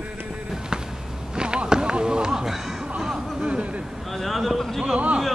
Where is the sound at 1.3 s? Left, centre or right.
Right.